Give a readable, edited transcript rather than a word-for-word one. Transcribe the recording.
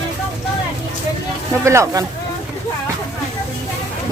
เราไปหลอกกัน